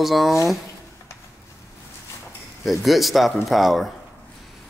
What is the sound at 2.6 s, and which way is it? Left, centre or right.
Speech, centre.